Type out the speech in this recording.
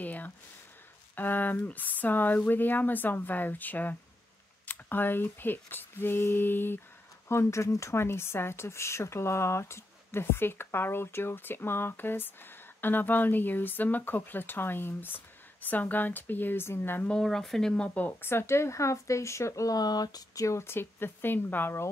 Here. So with the Amazon voucher, I picked the 120 set of Shuttleart, the thick barrel dual tip markers, and I've only used them a couple of times, so I'm going to be using them more often in my books. I do have the Shuttleart dual tip, the thin barrel.